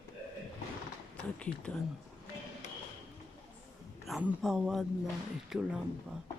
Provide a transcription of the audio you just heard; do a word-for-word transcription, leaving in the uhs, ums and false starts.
Taki ten. Lampa ładna i tu lampa.